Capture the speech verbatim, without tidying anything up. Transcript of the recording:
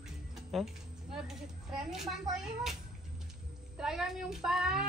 ¿Eh? No le puse. Tráeme un banco ahí, hijo. Tráigame un pan.